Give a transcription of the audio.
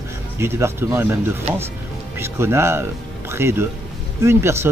du département et même de France, puisqu'on a près de une personne.